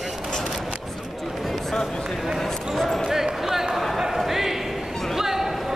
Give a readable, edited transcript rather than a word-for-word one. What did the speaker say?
Okay, split. B, split.